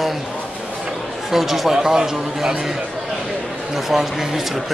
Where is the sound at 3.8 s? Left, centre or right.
Centre.